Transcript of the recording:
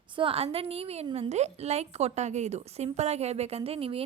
So ಅಂದರೆ ನೀವೇನು ಅಂದರೆ ಲೈಕ್ ಕೊಟ್ಟಾಗೆ ಇದು. ಸಿಂಪಲಾಗಿ ಹೇಳಬೇಕಂದ್ರೆ ನೀವೇನು.